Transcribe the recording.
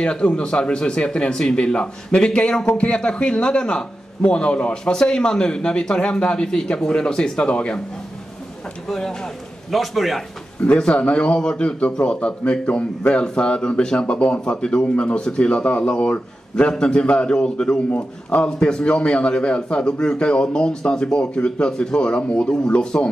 Att ungdomsarbetslösheten är en synvilla. Men vilka är de konkreta skillnaderna, Mona och Lars? Vad säger man nu när vi tar hem det här vid fikaborden de sista dagen? Vi börjar här. Lars börjar. Det är så här, när jag har varit ute och pratat mycket om välfärden, bekämpa barnfattigdomen och se till att alla har rätten till en värdig ålderdom och allt det som jag menar är välfärd, då brukar jag någonstans i bakhuvudet plötsligt höra Maud Olofsson.